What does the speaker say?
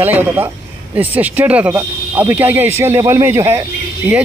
होता था, इससे स्ट्रेट रहता था। अभी क्या किया, इसके लेवल में जो है ये।